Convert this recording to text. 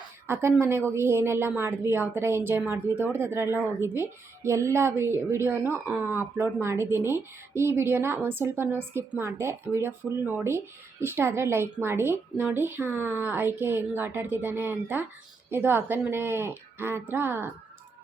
ಅಕ್ಕನ ಮನೆಗೆ ಹೋಗಿ ಏನೆಲ್ಲ ಮಾಡಿದ್ವಿ, ಯಾವ ಥರ ಎಂಜಾಯ್ ಮಾಡಿದ್ವಿ, ತೋಟದ ಹತ್ರ ಎಲ್ಲ ಹೋಗಿದ್ವಿ, ಎಲ್ಲ ವಿಡಿಯೋನು ಅಪ್ಲೋಡ್ ಮಾಡಿದ್ದೀನಿ. ಈ ವಿಡಿಯೋನ ಒಂದು ಸ್ವಲ್ಪನೂ ಸ್ಕಿಪ್ ಮಾಡದೆ ವಿಡಿಯೋ ಫುಲ್ ನೋಡಿ, ಇಷ್ಟ ಆದರೆ ಲೈಕ್ ಮಾಡಿ. ನೋಡಿ ಐಕೆ ಹೆಂಗೆ ಆಟಾಡ್ತಿದ್ದಾನೆ ಅಂತ. ಇದು ಅಕ್ಕನ ಮನೆ ಹತ್ರ.